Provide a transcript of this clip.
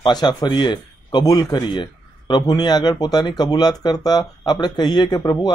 પાછા ફરીએ, કબૂલ કરીએ. પ્રભુની આગળ પોતાની કબૂલાત કરતા આપણે કહીએ કે પ્રભુ,